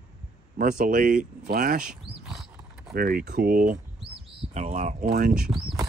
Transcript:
Merthiolate Flash. Very cool. Got a lot of orange.